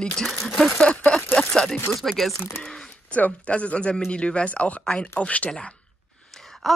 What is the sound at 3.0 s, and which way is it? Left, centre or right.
Speech, left.